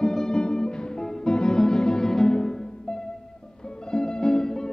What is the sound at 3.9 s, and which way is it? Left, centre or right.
Music, left.